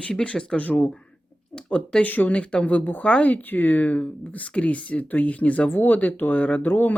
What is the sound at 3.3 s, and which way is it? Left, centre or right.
Speech, left.